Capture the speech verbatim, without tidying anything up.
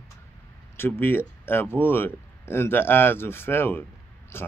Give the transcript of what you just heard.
to be abhorred in the eyes of Pharaoh.